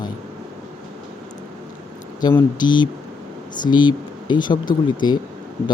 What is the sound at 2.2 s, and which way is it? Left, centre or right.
Speech, centre.